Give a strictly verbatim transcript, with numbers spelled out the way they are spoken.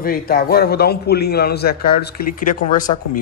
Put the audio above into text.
Aproveitar agora, vou dar um pulinho lá no Zé Carlos, que ele queria conversar comigo.